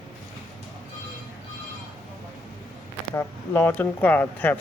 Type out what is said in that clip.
ครับรอจนกว่าแถบ